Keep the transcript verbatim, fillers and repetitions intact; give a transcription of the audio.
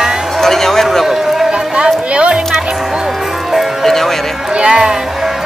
Sekali nyawer berapa, Bu? Nggak tahu, Leo lima ribu. Udah nyawer ya? Ya.